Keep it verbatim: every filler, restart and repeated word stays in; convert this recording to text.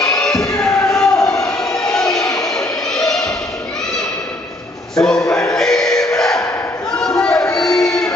¡Super libre!